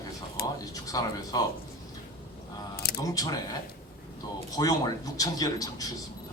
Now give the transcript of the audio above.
그래서 이 축산업에서 농촌에 또 고용을 6천 개를 창출했습니다.